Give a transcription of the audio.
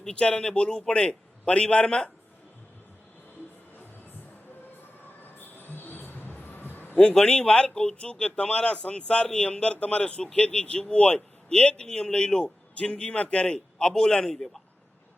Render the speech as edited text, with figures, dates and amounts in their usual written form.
બિચારાને બોલવું પડે પરિવારમાં. હું ઘણી વાર કહું છું કે તમારા સંસારની અંદર તમારે સુખેથી જીવવું હોય, એક નિયમ લઈ લો, જિંદગીમાં ક્યારેય અબોલા નહીં લેવા.